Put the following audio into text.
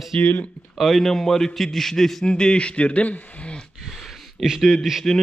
Aynen Maruti dişlisini değiştirdim. İşte dişlinin.